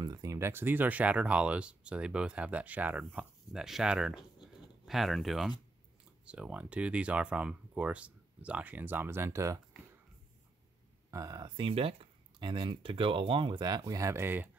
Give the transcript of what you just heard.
The theme deck. So these are shattered hollows, so they both have that shattered pattern to them. So 1, 2. These are from, of course, Zacian Zamazenta theme deck. And then to go along with that, we have a